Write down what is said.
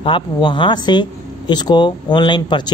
आप वहां से इसको ऑनलाइन परचेज।